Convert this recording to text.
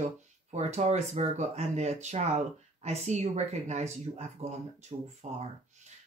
For a Taurus, Virgo, and their child, I see you recognize you have gone too far.